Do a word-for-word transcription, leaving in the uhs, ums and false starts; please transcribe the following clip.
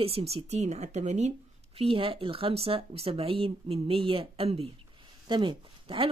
تقسم ستين على تمانين فيها الخمسة وسبعين من مية أمبير. تمام. تعالوا.